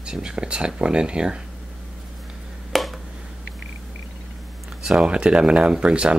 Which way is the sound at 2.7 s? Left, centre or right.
Centre.